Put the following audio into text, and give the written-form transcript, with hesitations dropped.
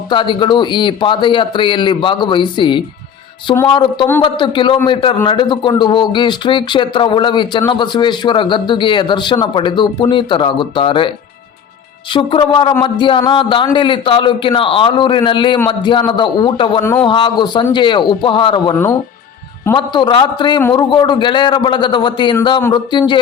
ಭಕ್ತಾದಿಗಳು ಈ ಪಾದಯಾತ್ರೆಯಲ್ಲಿ ಭಾಗವಹಿಸಿ ಸುಮಾರು 90 ಕಿಲೋಮೀಟರ್ ನಡೆದುಕೊಂಡು ಹೋಗಿ ಶ್ರೀ ಕ್ಷೇತ್ರ ಉಳವಿ ಚನ್ನಬಸವೇಶ್ವರ ಗದ್ದುಗೆಯ ದರ್ಶನ ಪಡೆದು ಪುನೀತರಾಗುತ್ತಾರೆ. ಶುಕ್ರವಾರ ಮಧ್ಯಾಹ್ನ ದಾಂಡೇಲಿ ತಾಲೂಕಿನ ಆಲೂರಿನಲ್ಲಿ ಮಧ್ಯಾಹ್ನದ ಊಟವನ್ನು ಹಾಗೂ ಸಂಜೆಯ ಉಪಹಾರವನ್ನು ಮತ್ತು ರಾತ್ರಿ ಮುರುಗೋಡು ಗೆಳೆಯರ ಬಳಗದ ವತಿಯಿಂದ ಮೃತ್ಯುಂಜಯ.